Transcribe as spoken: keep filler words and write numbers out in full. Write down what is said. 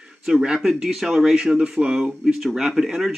So rapid deceleration of the flow leads to rapid energy.